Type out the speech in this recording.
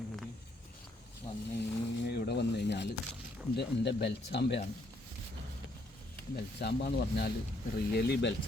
കൂടി വന്ന് ഇവിടെ വന്നു കഴിഞ്ഞാൽ ഇത് എന്റെ ബെൽസാമ്പയാണ്. ബെൽസാമ്പ എന്ന് പറഞ്ഞാൽ റിയലി.